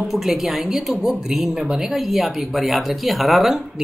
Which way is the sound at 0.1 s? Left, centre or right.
Centre.